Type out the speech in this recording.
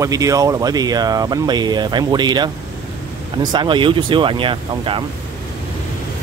Quay video là bởi vì bánh mì phải mua đi đó. Ánh sáng hơi yếu chút xíu bạn nha, thông cảm.